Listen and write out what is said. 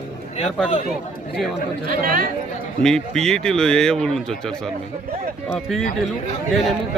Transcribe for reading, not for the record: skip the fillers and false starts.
ఏర్పాట్లతో విజయవంతం చేస్తున్నాము. మీ పీఈటీలు ఏ ఏ ఊళ్ళ నుంచి వచ్చారు సార్ మీరు? పీఈటీలు నేనేమో.